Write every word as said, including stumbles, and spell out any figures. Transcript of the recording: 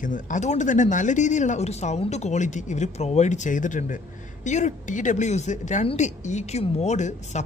അതുകൊണ്ട് തന്നെ നല്ല രീതിയിലുള്ള ഒരു സൗണ്ട് ക്വാളിറ്റി ഇവർ പ്രൊവൈഡ് ചെയ്തിട്ടുണ്ട്. ഈ ഒരു ടി ഡബ്ല്യൂസ് രണ്ട് E Q mode.